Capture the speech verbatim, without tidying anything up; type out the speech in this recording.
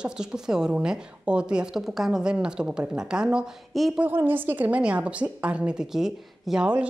Αυτούς που θεωρούν ότι αυτό που κάνω δεν είναι αυτό που πρέπει να κάνω ή που έχουν μια συγκεκριμένη άποψη αρνητική για όλες.